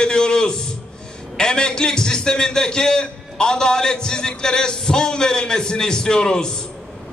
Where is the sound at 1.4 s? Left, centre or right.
Centre.